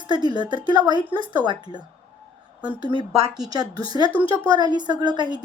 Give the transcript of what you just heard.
दिलं तर तिला वाईट नसतं वाटलं, पण तुम्ही बाकीच्या दुसऱ्या तुमच्या पोराली सगळं काही.